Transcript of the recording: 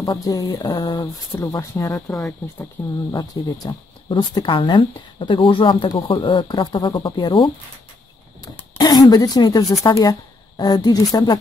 Bardziej w stylu właśnie retro, jakimś takim bardziej, wiecie, rustykalnym. Dlatego użyłam tego kraftowego papieru. Będziecie mieli też w zestawie Digi Stempla.